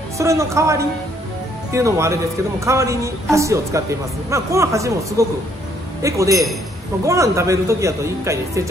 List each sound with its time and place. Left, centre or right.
0.2 s speech: centre